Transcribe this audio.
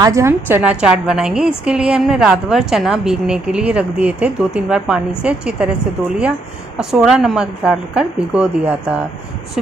आज हम चना चाट बनाएंगे। इसके लिए हमने रात भर चना भीगने के लिए रख दिए थे। 2-3 बार पानी से अच्छी तरह से धो लिया और सोडा नमक डालकर भिगो दिया था।